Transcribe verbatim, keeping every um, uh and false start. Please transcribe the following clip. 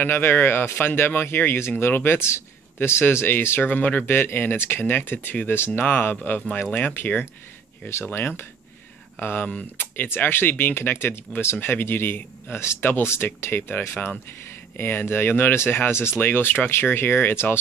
Another uh, fun demo here using littleBits. This is a servo motor bit and it's connected to this knob of my lamp here. Here's a lamp. Um, it's actually being connected with some heavy-duty uh, double stick tape that I found. And uh, you'll notice it has this Lego structure here. It's also